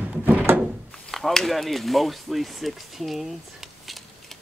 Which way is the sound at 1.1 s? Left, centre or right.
Centre.